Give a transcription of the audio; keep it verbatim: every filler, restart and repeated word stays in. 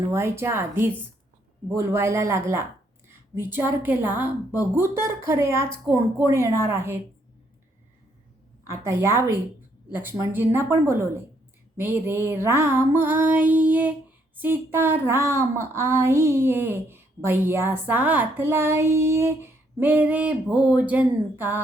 बनवायच्या आधीच बोलवायला लागला. विचार केला, बघू तर खरे आज कोण कोण येणार आहेत. आता यावेळी लक्ष्मणजींना पण बोलवले. मेरे राम आइये, सीता राम आइये, भैया साथ लाइये, मेरे भोजन का.